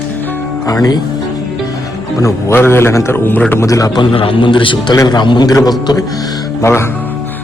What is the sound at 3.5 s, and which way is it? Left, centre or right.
Speech, left.